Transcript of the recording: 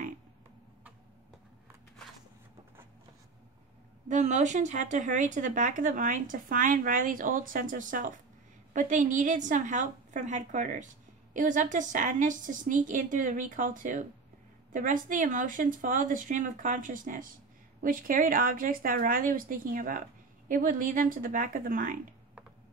The emotions had to hurry to the back of the mind to find Riley's old sense of self, but they needed some help from headquarters. It was up to Sadness to sneak in through the recall tube. The rest of the emotions followed the stream of consciousness, which carried objects that Riley was thinking about. It would lead them to the back of the mind.